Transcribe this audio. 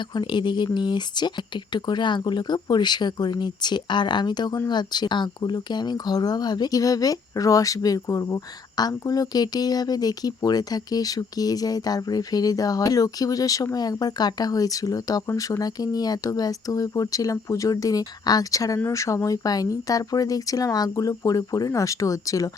এখন এদিকে নিয়ে এসছে, একটা একটু করে আখগুলোকে পরিষ্কার করে নিচ্ছে। আর আমি তখন ভাবছি আখগুলোকে আমি ঘরোয়াভাবে কীভাবে রস বের করব। আখগুলো কেটে এইভাবে দেখি পড়ে থাকে, শুকিয়ে যায়, তারপরে ফেলে দেওয়া হয়। লক্ষ্মী পুজোর সময় একবার কাটা হয়েছিল, তখন সোনাকে নিয়ে এত ব্যস্ত হয়ে পড়ছিলাম পুজোর দিনে আখ ছাড়ানোর সময় পাইনি। তারপরে দেখছিলাম আখগুলো পড়ে পড়ে নষ্ট হচ্ছিল।